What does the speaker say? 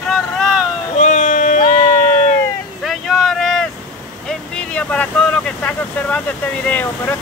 Señores, envidia para todos los que están observando este video, pero